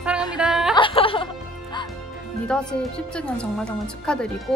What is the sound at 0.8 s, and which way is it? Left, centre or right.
Speech, centre.